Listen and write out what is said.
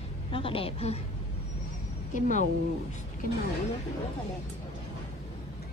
Rất là đẹp ha. Cái màu của nó cũng rất là đẹp.